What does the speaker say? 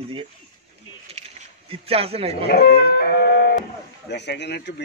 ইচ্ছা আছে নাই বেচা কেনা একটু।